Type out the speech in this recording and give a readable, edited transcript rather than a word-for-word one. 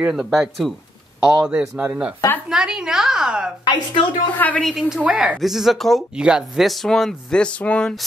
Here in the back too. All this, not enough. That's not enough. I still don't have anything to wear. This is a coat. You got this one, this one.